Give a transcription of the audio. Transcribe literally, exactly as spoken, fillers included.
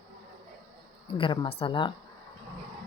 Garam masala.